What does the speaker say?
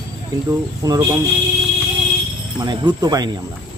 কিন্তু কোনোরকম মানে গুরুত্ব পাইনি আমরা।